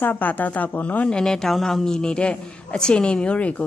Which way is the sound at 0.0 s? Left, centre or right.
Left.